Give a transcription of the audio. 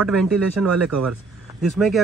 Ventilation वाले covers, जिसमें कि।